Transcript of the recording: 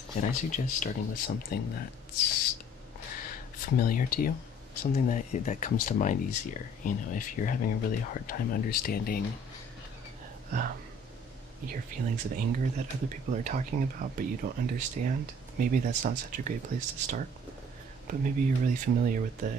And I suggest starting with something that's familiar to you, something that comes to mind easier. You know, if you're having a really hard time understanding your feelings of anger that other people are talking about, but you don't understand, maybe that's not such a great place to start. But maybe you're really familiar with the